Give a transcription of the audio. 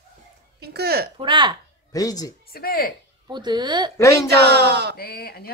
핑크. 보라. 베이지. 스백. 보드. 레인저. 네, 안녕.